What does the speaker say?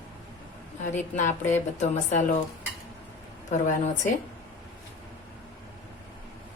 આ રીતના આપણે બધો મસાલો ભરવાનો છે.